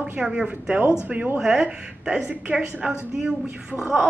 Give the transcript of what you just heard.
Elk jaar weer verteld van joh, hè, tijdens de kerst en oud en nieuw moet je vooral